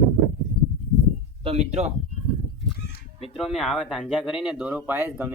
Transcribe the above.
તો મિત્રો, મેં આવા તાંજા કરીને દોરો પાયે જ ગમે.